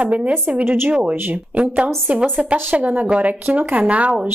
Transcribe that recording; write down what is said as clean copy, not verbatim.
Saber nesse vídeo de hoje. Então, se você está chegando agora aqui no canal,